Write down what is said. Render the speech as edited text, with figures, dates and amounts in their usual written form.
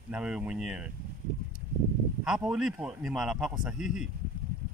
Na wewe mwenyewe. Hapo ulipo ni mahala pako sahihi?